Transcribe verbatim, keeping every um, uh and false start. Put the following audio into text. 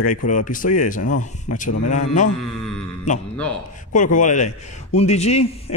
Quello della Pistoiese, no? Marcello Melani, no? Mm, No. No. Quello che vuole lei. Un D G?